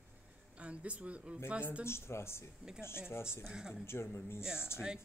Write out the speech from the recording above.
And this will fasten. Straße. Straße in German means street.